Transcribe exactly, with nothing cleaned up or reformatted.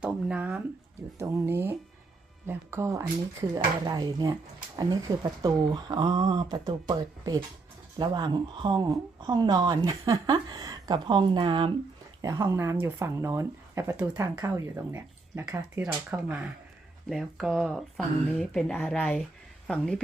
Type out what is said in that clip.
ต้มน้ำอยู่ตรงนี้ แล้วก็อันนี้คืออะไรเนี่ย อันนี้คือประตู อ๋อ ประตูเปิดปิด ระหว่างห้องห้องนอน กับห้องน้ำเดี๋ยวห้องน้ำอยู่ฝั่งโน้นแต่ประตูทางเข้าอยู่ตรงเนี้ยนะคะ ที่เราเข้ามา แล้วก็ฝั่งนี้เป็นอะไร ฝั่งนี้